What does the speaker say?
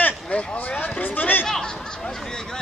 Не. Престани!